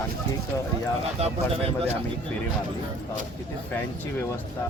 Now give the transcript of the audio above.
आणखी एक या कंपार्टमेंटमध्ये आम्ही एक फेरी मारली. तिथे फॅनची व्यवस्था.